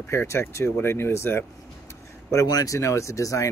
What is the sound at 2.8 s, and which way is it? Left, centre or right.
Speech, left.